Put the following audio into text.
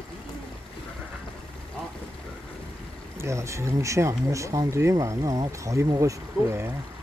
야, 제정신이 아닌 사람들이 많아. 더위 먹어서 그래.